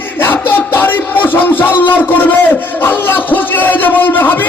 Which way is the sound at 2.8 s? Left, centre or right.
Left.